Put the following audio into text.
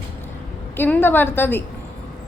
కింద పడుతుంది.